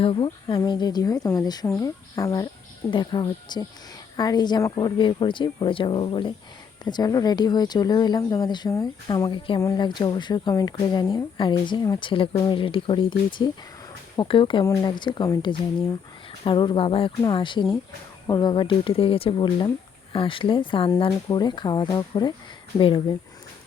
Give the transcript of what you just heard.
হবো। আমি রেডি হয়ে তোমাদের সঙ্গে আবার দেখা হচ্ছে। আর এই জামা কাপড় বের করেছি পরে যাবো বলে। তা চলো রেডি হয়ে চলেও এলাম তোমাদের সঙ্গে। আমাকে কেমন লাগছে অবশ্যই কমেন্ট করে জানিও। আর এই যে আমার ছেলেকেও আমি রেডি করিয়ে দিয়েছি, ওকেও কেমন লাগছে কমেন্টে জানিও। আর ওর বাবা এখনও আসেনি, ওর বাবা ডিউটিতে গেছে বললাম, আসলে স্নান দান করে খাওয়া দাওয়া করে বেরোবে।